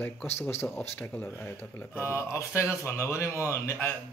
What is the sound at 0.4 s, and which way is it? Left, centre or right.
Speech, left.